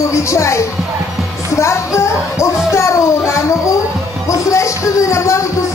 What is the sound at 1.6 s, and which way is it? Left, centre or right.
Speech, left.